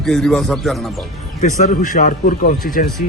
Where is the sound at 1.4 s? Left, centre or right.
Left.